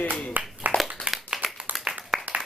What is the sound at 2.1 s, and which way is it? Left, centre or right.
Clapping, right.